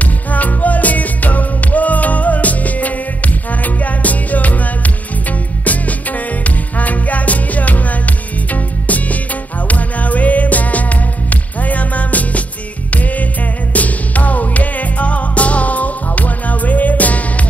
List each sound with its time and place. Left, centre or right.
0.0 s music: left